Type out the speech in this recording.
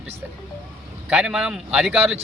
అనిపిస్తుంది. కానీ మనం అధికారులు.